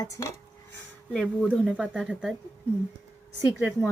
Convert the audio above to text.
আছে লেবু, ধনে পাতা টাতা, সিক্রেট।